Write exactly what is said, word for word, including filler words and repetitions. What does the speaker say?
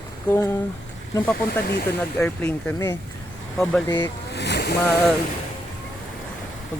Kung nung papunta dito nag-airplane kami, pabalik mag.